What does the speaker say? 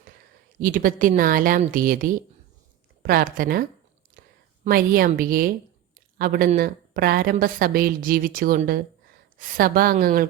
24-ാം തീയതി പ്രാർത്ഥന. മരിയാംബികയെ, അവിടുന്ന് പ്രാരംഭ സഭയിൽ ജീവിച്ചുകൊണ്ട് സഭാ അംഗങ്ങൾക്ക്